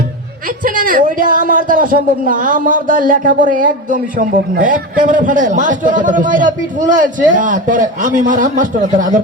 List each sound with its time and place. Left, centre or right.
0.6 s a man's voice: right